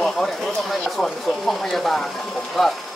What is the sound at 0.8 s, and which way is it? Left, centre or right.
Speech, centre.